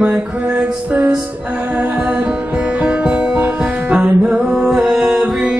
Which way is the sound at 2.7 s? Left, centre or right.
Centre.